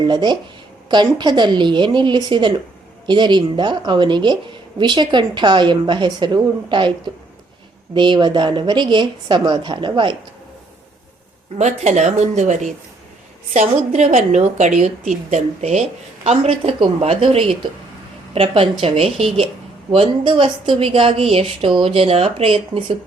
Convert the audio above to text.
ಕಂಠದಲ್ಲಿಯೇ ನಿಲ್ಲಿಸಿದನು. ಇದರಿಂದ ಅವನಿಗೆ ವಿಷಕಂಠ ಎಂಬ ಹೆಸರು ಉಂಟಾಯಿತು. ದೇವದಾನವರಿಗೆ ಸಮಾಧಾನವಾಯಿತು. ಮಥನ ಮುಂದುವರಿಯಿತು. ಸಮುದ್ರವನ್ನು ಕಡಿಯುತ್ತಿದ್ದಂತೆ ಅಮೃತಕುಂಭ ದೊರೆಯಿತು. ಪ್ರಪಂಚವೇ ಹೀಗೆ. ಒಂದು ವಸ್ತುವಿಗಾಗಿ ಎಷ್ಟೋ ಜನ ಪ್ರಯತ್ನಿಸುತ್ತಾರೆ.